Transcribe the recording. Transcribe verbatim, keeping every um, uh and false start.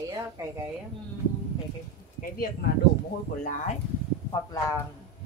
Cái cái cái cái cái, cái việc mà đổ mồ hôi của lá ấy, hoặc là.